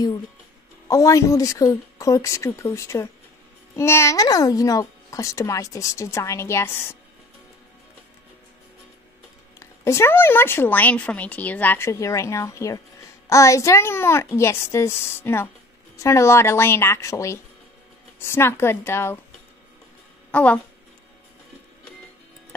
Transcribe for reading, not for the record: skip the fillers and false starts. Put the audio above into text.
Dude. Oh, I know this corkscrew coaster. Nah, I'm gonna, you know, customize this design, I guess. There's not really much land for me to use, actually, here right now. Here. Is there any more? Yes, there's... No. It's not a lot of land, actually. It's not good, though. Oh, well.